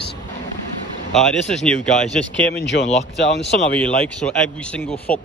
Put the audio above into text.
Alright, this is new, guys. This came in during lockdown. It's something I really like. So every single football